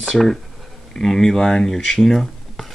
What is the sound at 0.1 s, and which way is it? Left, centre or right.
Speech, centre.